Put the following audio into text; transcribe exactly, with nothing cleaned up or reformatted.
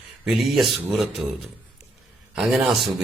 വലിയ സൂറത്ത് ഓതും. അങ്ങനെ ആ സുബ.